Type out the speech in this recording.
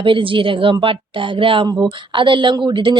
പെരുംജീരകം, പട്ട, ഗ്രാമ്പു അതെല്ലാം കൂട്ടിയിട്ട്.